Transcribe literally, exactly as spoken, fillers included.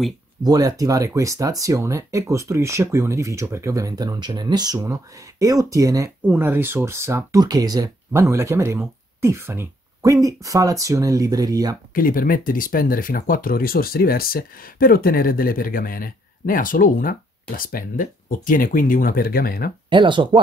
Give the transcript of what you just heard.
Qui vuole attivare questa azione e costruisce qui un edificio, perché ovviamente non ce n'è nessuno, e ottiene una risorsa turchese, ma noi la chiameremo Tiffany. Quindi fa l'azione libreria, che gli permette di spendere fino a quattro risorse diverse per ottenere delle pergamene. Ne ha solo una, la spende, ottiene quindi una pergamena. È la sua quarta.